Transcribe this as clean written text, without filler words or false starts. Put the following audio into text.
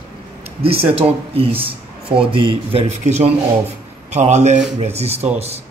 This setup is for the verification of parallel resistors.